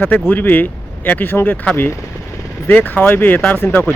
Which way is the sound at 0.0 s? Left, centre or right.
Left.